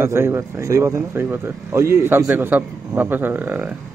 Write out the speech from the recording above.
सही बात, सही बात है ना? सही बात है। और ये सब देखो, सब वापस आ रहा है।